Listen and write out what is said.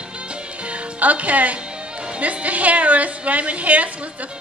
Okay, Mr. Harris, Raymond Harris was the